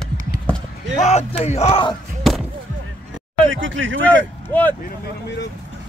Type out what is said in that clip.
Hard, D, hard. Quickly, quickly, here we go. One. Meet him, meet him, meet him.